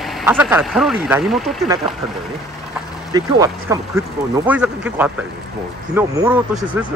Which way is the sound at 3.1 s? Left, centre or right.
Centre.